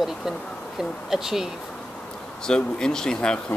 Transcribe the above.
Can achieve. So interesting how